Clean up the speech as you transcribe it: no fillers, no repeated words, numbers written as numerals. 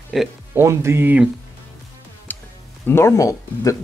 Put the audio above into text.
On the normal,